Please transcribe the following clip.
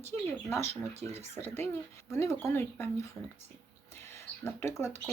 Тілі, в нашому тілі всередині, вони виконують певні функції. Наприклад,